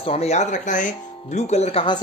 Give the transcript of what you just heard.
तो हमें याद रखना है ब्लू कलर कहाँ से।